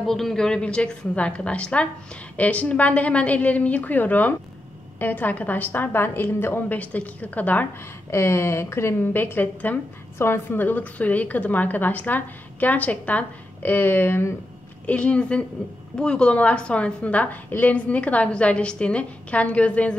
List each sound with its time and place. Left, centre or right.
0.0 s a woman's voice: centre; by 6.8 s left
6.8 s a woman's voice: left
8.1 s a woman's voice: left
10.1 s a woman's voice: left
13.6 s a woman's voice: left
14.9 s a woman's voice: left